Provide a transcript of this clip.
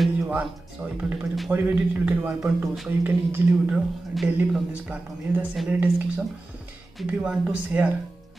Is 1. So if you deposit 4 USDT, you get 1.2. So you can easily withdraw daily from this platform. Here the salary description. If you want to share